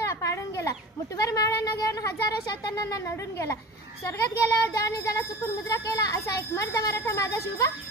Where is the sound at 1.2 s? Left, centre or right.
Left.